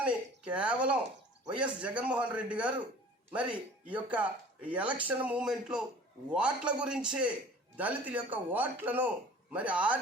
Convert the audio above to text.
కేవలం వైఎస్ జగన్మోహన్ రెడ్డి గారు మరి ఈ యొక్క ఎలక్షన్ మూమెంట్లో ఓట్ల గురించే దళితుల యొక్క ఓట్లను మరి.